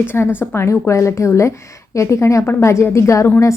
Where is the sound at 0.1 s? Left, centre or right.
Left.